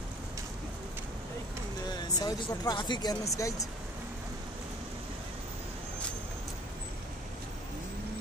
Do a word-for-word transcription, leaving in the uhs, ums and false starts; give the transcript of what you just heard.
साउदीको traffic हेर्नुहोस् guys.